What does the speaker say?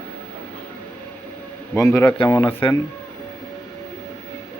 বন্ধুরা কেমন আছেন?